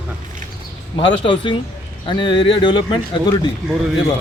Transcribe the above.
Maharashtra housing आणि area development authority. हे बघा.